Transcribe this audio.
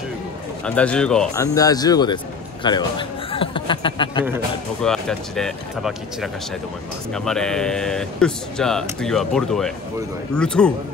Under 15、 Under 15です彼は。僕はジャッジでさばき散らかしたいと思います。頑張れー。よし、じゃあ次はボルドーへ。ボルドーへ。 Let's go。